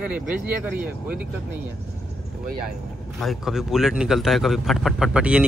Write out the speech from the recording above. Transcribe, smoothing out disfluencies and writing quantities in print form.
करिए, भेज लिया करिए, कोई दिक्कत नहीं है। तो वही आए हुए हैं। भाई कभी बुलेट निकलता है, कभी फट फट फट फट ये।